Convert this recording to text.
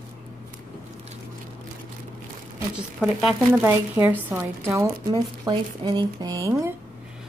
I just put it back in the bag here so I don't misplace anything.